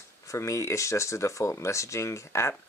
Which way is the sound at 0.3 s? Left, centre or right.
Left.